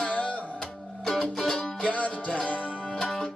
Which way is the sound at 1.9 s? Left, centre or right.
Left.